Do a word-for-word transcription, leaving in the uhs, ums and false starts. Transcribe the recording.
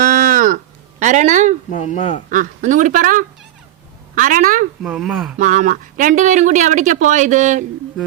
ആരാണ്? മാമ. ആ, ഒന്നും കൂടി പറ, ആരാണ്? മാമ. മാമ. രണ്ടുപേരും കൂടി എവിടേക്കാ പോയത്?